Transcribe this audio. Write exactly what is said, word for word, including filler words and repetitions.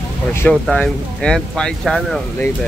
For Showtime and Pie Channel later.